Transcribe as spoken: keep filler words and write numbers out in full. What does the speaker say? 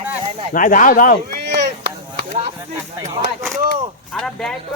नाही, धाव धाव. अरे बॅट.